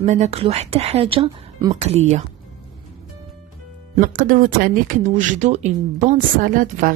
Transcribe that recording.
ما ناكلو حتى حاجة مقلية. نقدروا تانيك نوجدوا une bonne salade.